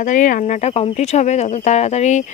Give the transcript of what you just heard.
তাড়াতাড়ি রান্নাটা কমপ্লিট হবে তত তাড়াতাড়ি।